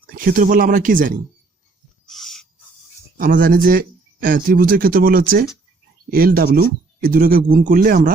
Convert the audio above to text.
ক্ষেত্রফল আমরা কি জানি? আমরা জানি যে ত্রিভুজের ক্ষেত্রফল হচ্ছে LW, এই দুটোকে গুণ করলে আমরা